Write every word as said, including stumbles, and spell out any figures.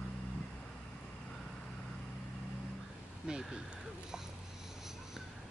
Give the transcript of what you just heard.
Maybe.